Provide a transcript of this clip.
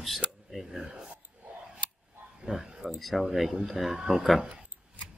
Số n. Phần sau này chúng ta không cần.